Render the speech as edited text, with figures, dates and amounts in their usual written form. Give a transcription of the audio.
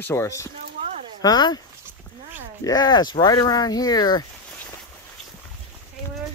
Source. No water. Huh? No. Yes, right around here. Hey, we were